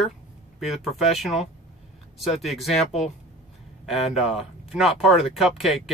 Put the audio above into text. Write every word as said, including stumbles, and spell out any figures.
Be the professional, set the example, and uh, if you're not part of the cupcake